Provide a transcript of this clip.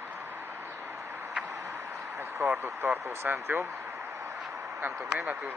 Egy kardot tartó Szent Jobb. Nem tudok németül.